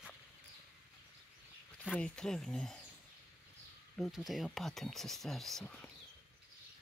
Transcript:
Której krewny był tutaj opatem cystersów.